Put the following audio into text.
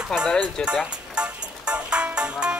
Bandara Jet ya.